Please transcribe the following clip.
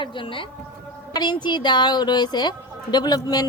জন্য 4 ইঞ্চি দেওয়া রয়েছে ডেভেলপমেন্ট।